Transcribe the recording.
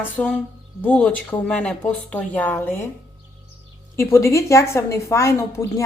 Часом булочкы у мене постояли. І подивіть, як ся вони файно пудняли.